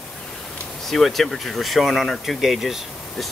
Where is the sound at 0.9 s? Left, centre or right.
Centre.